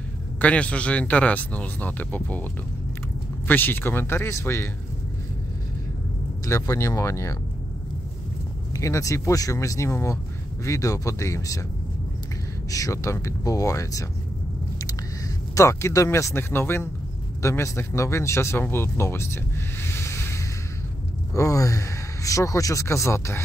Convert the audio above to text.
Конечно же, интересно узнати по поводу. Пишіть коментарі свої для понімання. І на цій почві ми знімемо відео, подивимося, що там відбувається. Так, і до місних новин. До місних новин, зараз вам будуть новості. Ой, що хочу сказати.